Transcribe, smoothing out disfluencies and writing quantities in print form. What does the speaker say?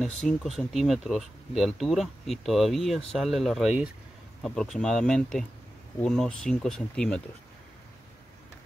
5 centímetros de altura y todavía sale la raíz aproximadamente unos 5 centímetros.